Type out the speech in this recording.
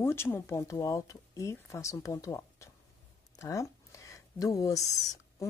Último ponto alto e faço um ponto alto, tá? Duas,